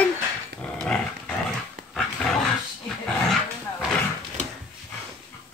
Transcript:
Oh, she hit her nose.